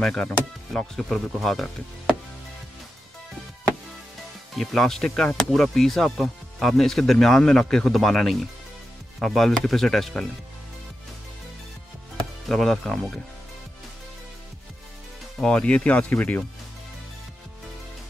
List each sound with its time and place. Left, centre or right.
0.0 s speech: centre
4.6 s speech: centre
12.4 s speech: centre
15.4 s speech: centre